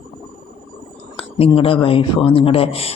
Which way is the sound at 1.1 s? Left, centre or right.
Left.